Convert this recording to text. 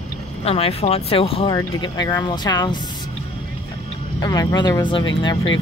And I fought so hard to get my grandma's house. And my brother was living there pretty